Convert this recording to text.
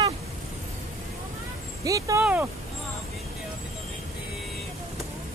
Dito.